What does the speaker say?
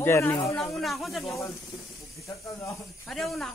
Journey.